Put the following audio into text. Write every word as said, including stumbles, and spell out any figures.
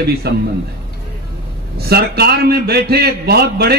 भी संबंध है। सरकार में बैठे एक बहुत बड़े।